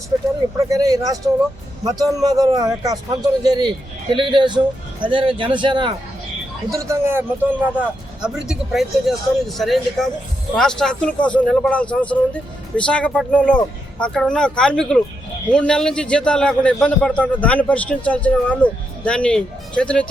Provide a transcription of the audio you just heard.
పెట్టారు. ఇప్పటికైనా ఈ రాష్ట్రంలో మతోన్మాదాల యొక్క స్పందన చేరి తెలుగుదేశం, అదే జనసేన ఉధృతంగా మతోన్మాద అభివృద్ధికి ప్రయత్నం చేస్తారు. ఇది సరైనది కాదు. రాష్ట్ర హక్కుల కోసం నిలబడాల్సిన అవసరం ఉంది. విశాఖపట్నంలో అక్కడ ఉన్న కార్మికులు 3 నెలల నుంచి జీతాలు లేకుండా ఇబ్బంది పడుతుంటారు. దాన్ని పరిష్కరించాల్సిన వాళ్ళు దాన్ని చేతులెత్తి.